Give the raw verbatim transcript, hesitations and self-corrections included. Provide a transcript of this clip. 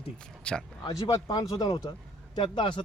छान. अजिबात पान सुद्धा नव्हतं, त्यातनं असं.